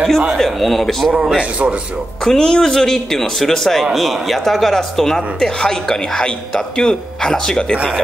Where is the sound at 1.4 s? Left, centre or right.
Right.